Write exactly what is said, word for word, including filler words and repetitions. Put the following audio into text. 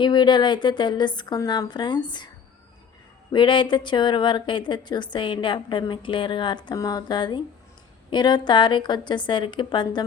ఈ వీడియోలో అయితే తెలుసుకుందాం ఫ్రెండ్స్. వీడియో అయితే చివరి వరకు అయితే చూసేయండి, అప్పుడే మీకు క్లియర్గా అర్థమవుతుంది. ఈరోజు తారీఖు వచ్చేసరికి పంతొమ్మిది.